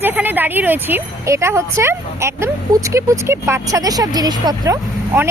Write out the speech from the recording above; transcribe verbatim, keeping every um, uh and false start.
যেখানে দাঁড়িয়ে রয়েছি এটা হচ্ছে একদম পুচকি পুচকি বাচ্চাদের সব জিনিসপত্র। অনেক।